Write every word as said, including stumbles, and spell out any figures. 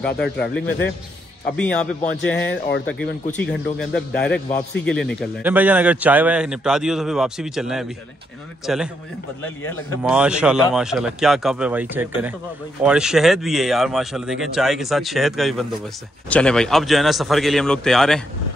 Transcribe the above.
लगातार ट्रैवलिंग में थे, अभी यहाँ पे पहुंचे हैं और तकरीबन कुछ ही घंटों के अंदर डायरेक्ट वापसी के लिए निकल रहे हैं। भाईजान अगर चाय वाय निपटा दी हो तो फिर वापसी भी चलना है अभी। चलें, मुझे बदला लिया लग रहा है। माशाल्लाह माशाल्लाह, क्या कप है भाई, चेक करें। और शहद भी है यार माशाल्लाह, देखें चाय के साथ शहद का भी बंदोबस्त है। चलें भाई, अब जो है ना सफ़र के लिए हम लोग तैयार हैं।